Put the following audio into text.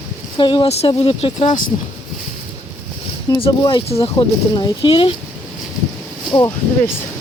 Хай у вас все буде прекрасно. Не забувайте заходити на ефіри. О, дивись.